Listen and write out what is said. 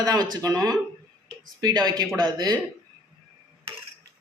தான் வச்சுக்கணும், ஸ்பீடாக வைக்கக்கூடாது.